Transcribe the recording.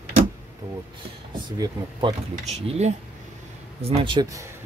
Вот, свет мы подключили. Значит,